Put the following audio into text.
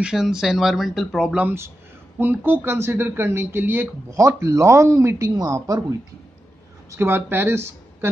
Environmental problems, उनको consider करने के लिए एक बहुत लॉन्ग मीटिंग वहां पर हुई थी। उसके बाद पेरिस।